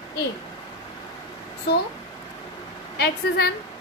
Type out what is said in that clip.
A. So x is an